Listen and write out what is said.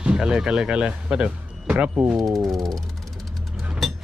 Color, color, color. Apa tu? Kerapu.